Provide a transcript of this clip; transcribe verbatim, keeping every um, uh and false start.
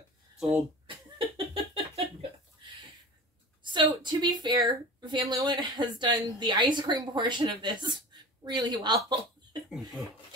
Sold. So, to be fair, Van Leeuwen has done the ice cream portion of this really well.